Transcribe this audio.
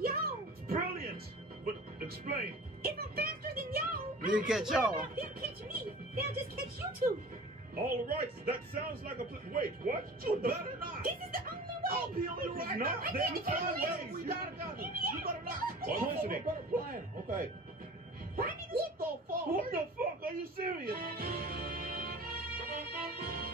Y'all. It's brilliant! But explain. If I'm faster than y'all, You catch y'all. They'll catch me. They'll just catch you two. All right, that sounds like a plan. Wait, what? You better not. This is the only way. I'll be on you right now. Not there. You find ways. We die together. You better not. I'm listening. Better plan. Okay. What the fuck? What the fuck? Are you serious?